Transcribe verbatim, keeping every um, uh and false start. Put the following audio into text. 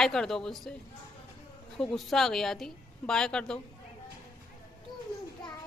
Bye कर दो उससे, उसको गुस्सा आ गया थी, बाय कर दो।